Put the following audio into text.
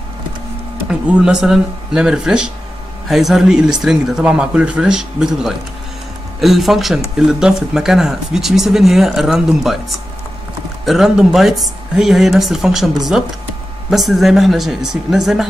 نقول مثلا نعمل refresh، هيظهر لي ال string ده. طبعا مع كل refresh بتتغير. ال function اللي اتضافت مكانها في PHP 7 هي ال random bytes. ال random bytes هي هي نفس ال function بالظبط، بس زي ما إحنا.